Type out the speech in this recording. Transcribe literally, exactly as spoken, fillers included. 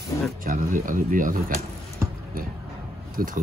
夹到这，没咬头盖，对，这个头。